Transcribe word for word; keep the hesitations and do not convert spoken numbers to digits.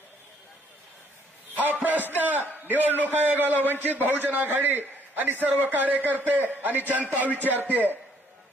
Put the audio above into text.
हा प्रश्न निवडणूक आयोगाला वंचित बहुजन आघाडी आणि सर्व कार्यकर्ते आणि जनता विचारते.